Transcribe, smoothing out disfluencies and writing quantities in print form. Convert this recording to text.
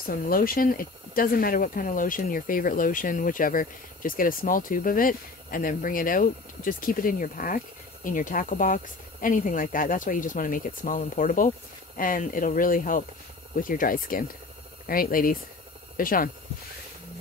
Some lotion. It doesn't matter what kind of lotion, your favorite lotion, whichever. Just get a small tube of it and then bring it out. Just keep it in your pack, in your tackle box, anything like that. That's why you just want to make it small and portable, and it'll really help with your dry skin. All right, ladies, fish on.